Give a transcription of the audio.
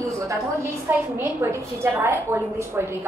Use होता था और ये इसका एक main poetic feature रहा है old English poetry का।